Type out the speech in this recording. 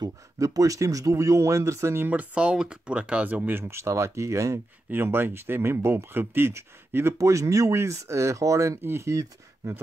Depois temos do Leon Anderson e Marçal, que por acaso é o mesmo que estava aqui, hein? Viram bem, isto é mesmo bom, repetidos. E depois Mewis, Horan e Heath.